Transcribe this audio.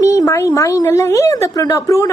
Me, my, mine எல்லாம் ஏன் அந்த ப்ரோனவுன்?